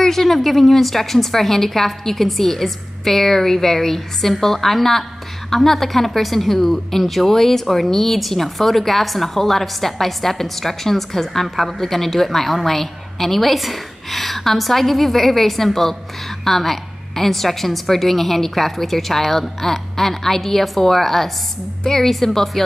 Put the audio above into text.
Version of giving you instructions for a handicraft, you can see, is very, very simple. I'm not the kind of person who enjoys or needs, you know, photographs and a whole lot of step-by-step instructions, because I'm probably going to do it my own way anyways. So I give you very, very simple instructions for doing a handicraft with your child, an idea for a very simple field.